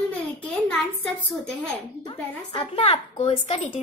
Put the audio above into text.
मिलके 9 स्टेप्स होते हैं। तो पहला अब मैं आपको इसका डिटेल।